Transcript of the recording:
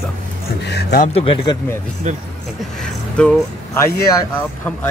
राम तो घट घट में है अभी। तो आइए आप हम।